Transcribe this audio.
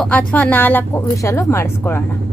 ಅಥವಾ 4 ವಿಷಲು ಮಾಡಿಸ್ಕೊಳ್ಳೋಣ.